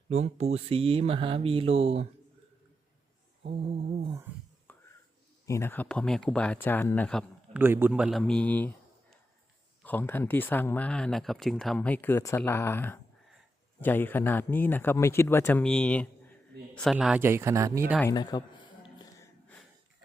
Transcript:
หลวงปู่ศรีมหาวีโร โอ้ นี่นะครับพ่อแม่ครูบาอาจารย์นะครับ ด้วยบุญบารมี ของท่านที่สร้างมานะครับ จึงทำให้เกิดศาลา ใหญ่ขนาดนี้นะครับ ไม่คิดว่าจะมี ศาลาใหญ่ขนาดนี้ได้นะครับ